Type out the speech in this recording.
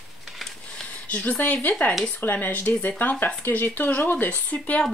Je vous invite à aller sur la magie des étampes parce que j'ai toujours de superbes